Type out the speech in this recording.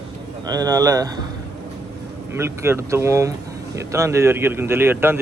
அதனால் மில்க் எடுத்துருவோம். எத்தனாம் தேதி வரைக்கும் இருக்குன்னு தெரியல. 8ஆம்.